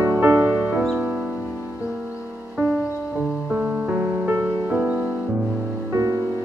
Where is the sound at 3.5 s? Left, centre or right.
Centre.